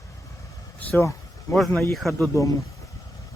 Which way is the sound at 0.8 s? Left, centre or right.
Left.